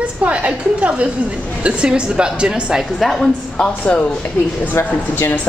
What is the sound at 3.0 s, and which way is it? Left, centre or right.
Speech, centre.